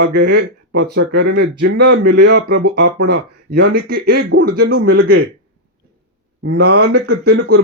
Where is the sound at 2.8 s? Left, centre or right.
Right.